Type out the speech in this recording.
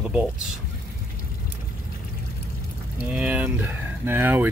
The bolts. And now we